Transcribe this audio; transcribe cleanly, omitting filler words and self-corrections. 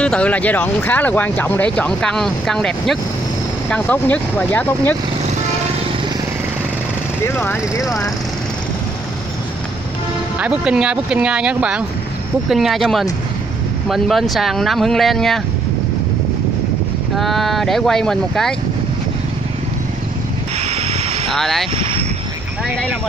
Thứ tự là giai đoạn cũng khá là quan trọng để chọn căn, căn đẹp nhất, căn tốt nhất và giá tốt nhất. Tiếp luôn hả? Tiếp luôn hả? Hãy booking ngay nha các bạn. Booking ngay cho mình. Mình bên sàn Nam Hưng Land nha. Để quay mình một cái. Rồi đây. Đây là mình.